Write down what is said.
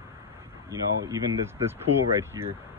You know, even this pool right here.